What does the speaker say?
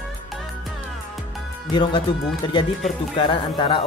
Di rongga tubuh terjadi pertukaran antara